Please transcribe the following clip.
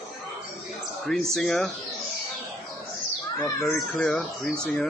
Green Singer, not very clear, Green Singer.